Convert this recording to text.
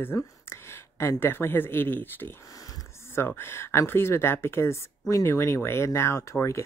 And definitely has ADHD. So I'm pleased with that because we knew anyway, and now Tori